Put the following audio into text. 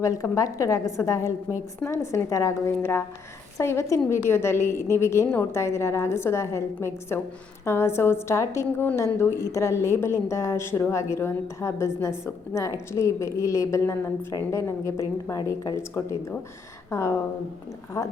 Welcome back to Ragasudha Health Mix. ನಾನು Sunita Raghavendra. So ಇವತ್ತಿನ ವಿಡಿಯೋದಲ್ಲಿ ನೀವೀಗೇನು ನೋಡ್ತಾ ಇದ್ದೀರಾ, ರಾಗಸುಧಾ health mix. So starting ನಂದು ಈ ಥರ ಲೇಬಲಿಂದ ಶುರು ಆಗಿರುವಂತಹ ಬಿಸ್ನೆಸ್ಸು. ಆ್ಯಕ್ಚುಲಿ ಈ ಲೇಬಲ್ನ ನನ್ನ ಫ್ರೆಂಡೇ ನನಗೆ ಪ್ರಿಂಟ್ ಮಾಡಿ ಕಳಿಸ್ಕೊಟ್ಟಿದ್ದು.